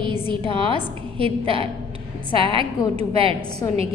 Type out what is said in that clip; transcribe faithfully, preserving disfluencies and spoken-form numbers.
Easy task. Hit that sack, go to bed. So.